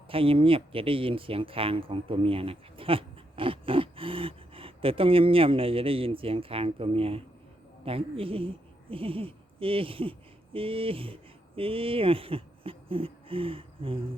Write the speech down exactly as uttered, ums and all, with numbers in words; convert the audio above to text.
ถ้าเงียบๆจะได้ยินเสียงคางของตัวเมียนะครับ แต่ต้องเงียบๆหน่อยจะได้ยินเสียงคางตัวเมีย ดังอี อี อี อี อี